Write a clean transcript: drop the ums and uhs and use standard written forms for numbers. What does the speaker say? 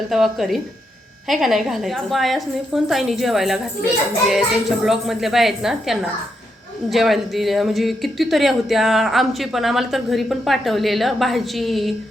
तेव्हा करीन, है का नाही घालायचं. बायासने पण ताईने जेवायला घातलेलं, म्हणजे त्यांच्या ब्लॉकमधल्या बाया आहेत ना, त्यांना जेवायला दिले. म्हणजे कितीतरी होत्या. आमचे पण, आम्हाला तर घरी पण पाठवलेलं भाजी.